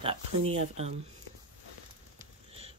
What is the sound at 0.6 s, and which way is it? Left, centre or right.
Speech, centre.